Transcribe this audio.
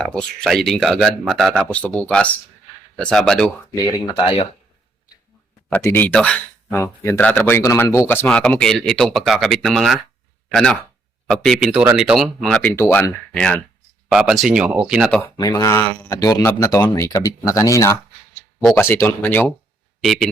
Tapos siding kaagad, matatapos to bukas. Sa Sabado, clearing na tayo. Pati dito. No, yung tratrabahuin ko naman bukas, mga kamukil, itong pagkakabit ng mga, ano, pagpipintura nitong mga pintuan. Ayan. Papansin nyo, okay na to. May mga doorknob na to, naikabit na kanina. Bukas ito naman yung pipinturan.